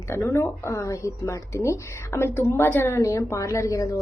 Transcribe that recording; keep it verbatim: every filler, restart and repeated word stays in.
ಅಂತನೂ ಇದು ಮಾಡ್ತೀನಿ. ಆಮೇಲೆ ತುಂಬ ಜನ ನಾನು ಏನು ಪಾರ್ಲರ್ಗೆ ಏನಾದರೂ.